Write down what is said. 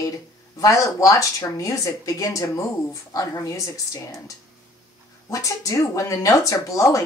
Violet watched her music begin to move on her music stand. What to do when the notes are blowing?